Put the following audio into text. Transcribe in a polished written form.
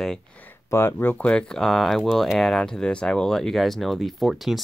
But real quick, I will add on to this. I will let you guys know the 14